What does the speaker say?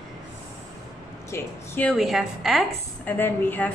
Okay, here we have x and then we have